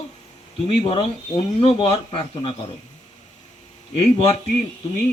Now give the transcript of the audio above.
তুমি বরং অন্য বর প্রার্থনা করো, এই বরটি তুমি।